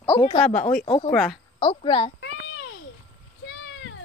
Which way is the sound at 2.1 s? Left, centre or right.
Left.